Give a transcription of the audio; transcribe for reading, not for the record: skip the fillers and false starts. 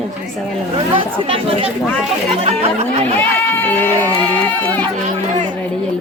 చూసేవాళ్ళం. అప్పుడు రోజుల్లో అసలు పెళ్ళంటేనే వేరేనండి. ఇప్పుడు అందరు రెడీ.